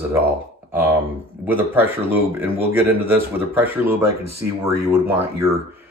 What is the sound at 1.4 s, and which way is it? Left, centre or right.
A man's voice, centre.